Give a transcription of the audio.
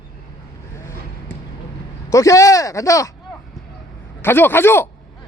그렇게 간다. 가져, 가져.